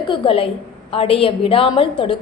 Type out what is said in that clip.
இலக்குகளை அடைய விடாமல்.